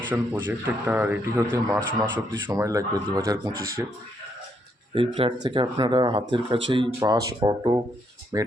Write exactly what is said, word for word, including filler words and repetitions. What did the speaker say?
Project. এটা ready হতে March মাস অবধি সময় লাগবে দু হাজার পঁচিশে। এই ফ্ল্যাট থেকে আপনারা হাতের কাছেই বাস, অটো।